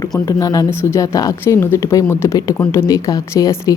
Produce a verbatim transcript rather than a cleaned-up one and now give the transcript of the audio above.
కోరుకుంటున్నానని సుజాత అక్షయ్ నుదుటిపై ముద్దు పెట్టుకుంటుంది. ఇక అక్షయ శ్రీ.